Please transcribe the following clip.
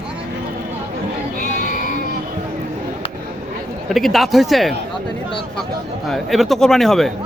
এটা কি দাঁত হয়েছে? হ্যাঁ, এবার তো কোরবানি হবে।